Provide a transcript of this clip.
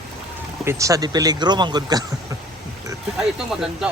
Pizza di peligro, manggod ka. Ay, ito maganda.